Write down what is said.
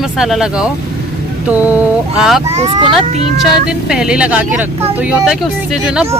मसाला लगाओ तो आप उसको ना 3-4 दिन पहले लगा के रख दो, तो ये होता है कि उससे जो ना।